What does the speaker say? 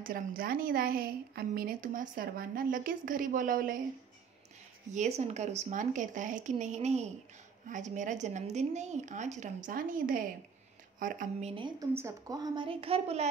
रमजान ईद आहे, अम्मीने तुम्हा सर्वांना लगेच घरी बोलावलंय। ये सुनकर उस्मान कहता है कि नहीं नहीं, आज मेरा जन्मदिन नहीं, आज रमज़ान ईद है और अम्मी ने तुम सबको हमारे घर बुलाया।